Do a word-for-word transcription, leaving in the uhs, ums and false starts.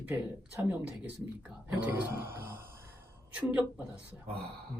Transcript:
집회 참여하면 되겠습니까? 해도 되겠습니까? 충격받았어요. 아.